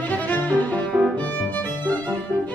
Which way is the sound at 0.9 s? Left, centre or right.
Right.